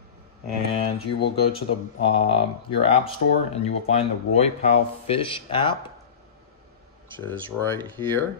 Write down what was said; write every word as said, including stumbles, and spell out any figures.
And you will go to the uh, your app store and you will find the ROYPOW Fish app, which is right here.